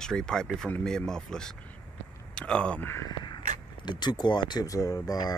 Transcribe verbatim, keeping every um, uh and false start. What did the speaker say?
Straight piped it from the mid mufflers. Um, the two quad tips are by.